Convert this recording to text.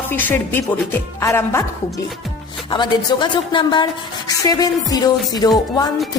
অফিসের বিপরীতে, আরামবাগ, হুগলি। আমাদের যোগাযোগ নাম্বার 7001।